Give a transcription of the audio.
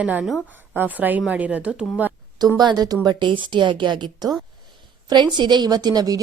ನಾನು ಫ್ರೈ ಮಾಡಿರೋದು. ತುಂಬ ತುಂಬ ಅಂದರೆ ತುಂಬ ಟೇಸ್ಟಿಯಾಗಿ ಆಗಿತ್ತು. ಫ್ರೆಂಡ್ಸ್, ಇದೇ ಇವತ್ತಿನ ವಿಡಿಯೋ.